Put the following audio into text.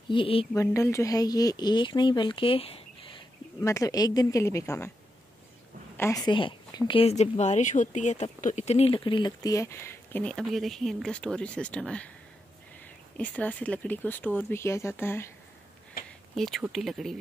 ये एक बंडल जो है ये एक नहीं बल्कि मतलब एक दिन के लिए भी कम है, ऐसे है, क्योंकि जब बारिश होती है तब तो इतनी लकड़ी लगती है कि नहीं। अब ये देखिए इनका स्टोरेज सिस्टम है, इस तरह से लकड़ी को स्टोर भी किया जाता है। ये छोटी लकड़ी भी।